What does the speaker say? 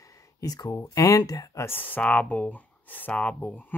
He's cool. And a Sobble. Sobble.